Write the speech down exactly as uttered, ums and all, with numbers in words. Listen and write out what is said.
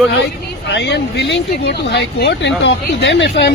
I, I am willing to go to High Court and talk to them if I am.